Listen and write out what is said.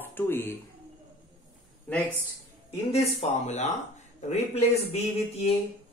To A. Next, in this formula, replace B with A.